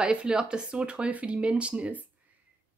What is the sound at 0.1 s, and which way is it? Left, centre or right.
Speech, right.